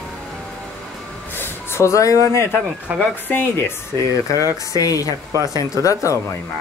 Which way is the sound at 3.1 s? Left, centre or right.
Left.